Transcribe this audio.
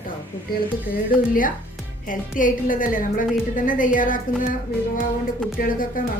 കേട്ടോ. കുട്ടികൾക്ക് കേടുമില്ല, ഹെൽത്തി ആയിട്ടുള്ളതല്ലേ. നമ്മളെ വീട്ടിൽ തന്നെ തയ്യാറാക്കുന്ന വിഭവം കൊണ്ട് കുട്ടികൾക്കൊക്കെ.